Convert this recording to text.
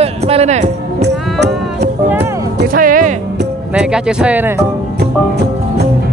Plei lĕ anai. Čư̆ Sê. Anai, gah Čư̆ Sê anai.